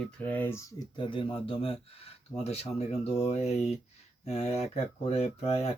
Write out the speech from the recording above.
Phrase ইত্যাদির মাধ্যমে তোমাদের সামনে কিন্তু এই এক এক করে প্রায়।